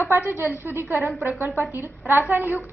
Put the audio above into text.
मनपाच्या जलशुद्धीकरण प्रकल्पातील रासायनिकयुक्त.